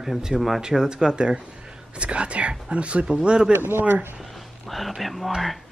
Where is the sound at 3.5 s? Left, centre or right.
Right.